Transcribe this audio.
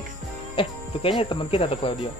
Itu kayaknya teman kita tuh Claudio.